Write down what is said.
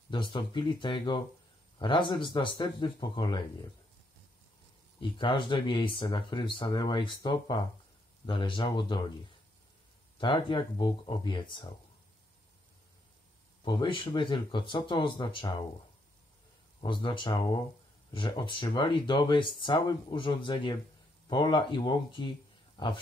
Dostąpili tego razem z następnym pokoleniem. I każde miejsce, na którym stanęła ich stopa, należało do nich, tak jak Bóg obiecał. Pomyślmy tylko, co to oznaczało. Oznaczało, że otrzymali domy z całym urządzeniem, pola i łąki, a